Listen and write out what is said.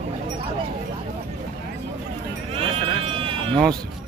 నమస్తే.